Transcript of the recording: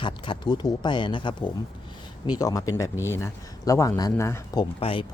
ขัดขัดถูๆไปนะครับผม มีดก็ออกมาเป็นแบบนี้นะ ระหว่างนั้นนะ ผมไป